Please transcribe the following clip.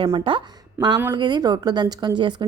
అనమాట. మామూలుగా ఇది రోట్లో దంచుకొని చేసుకుంటే.